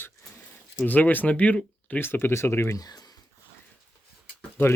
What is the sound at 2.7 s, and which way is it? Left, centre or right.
Speech, left.